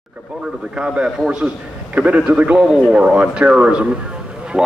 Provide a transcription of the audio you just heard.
Component of the combat forces committed to the global war on terrorism.